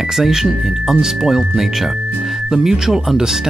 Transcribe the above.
Relaxation in unspoilt nature. The mutual understanding.